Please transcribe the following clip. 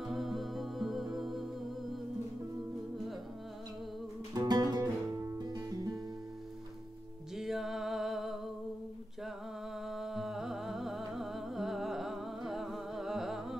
Ya.